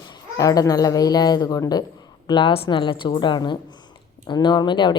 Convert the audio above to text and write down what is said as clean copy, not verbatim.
അവിടെ നല്ല വെയിലായത് കൊണ്ട് ഗ്ലാസ് നല്ല ചൂടാണ്. നോർമലി അവിടെ.